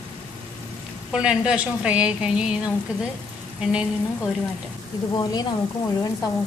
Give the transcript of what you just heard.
ഇപ്പോൾ രണ്ട് വശവും ഫ്രൈ ആയി കഴിഞ്ഞു. ഇനി നമുക്കിത് എണ്ണയിൽ നിന്നും കോരി മാറ്റാം. ഇതുപോലെ നമുക്ക് മുഴുവൻ സമൂസ.